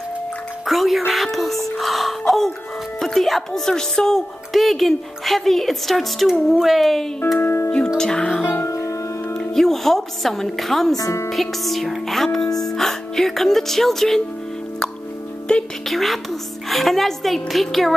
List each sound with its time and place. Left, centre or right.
0.7 s speech: centre
7.3 s music: left
8.0 s speech: centre
8.5 s music: left
9.4 s speech: centre
15.5 s speech: centre
15.9 s speech: centre